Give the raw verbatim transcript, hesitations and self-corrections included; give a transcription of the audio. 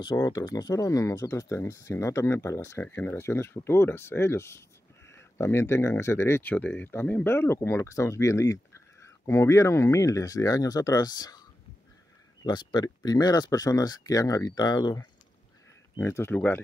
Nosotros, no solo nosotros, sino también para las generaciones futuras. Ellos también tengan ese derecho de también verlo como lo que estamos viendo. Y como vieron miles de años atrás, las per- primeras personas que han habitado en estos lugares.